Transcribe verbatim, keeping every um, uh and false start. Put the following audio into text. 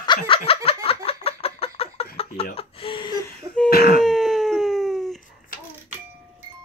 Yep.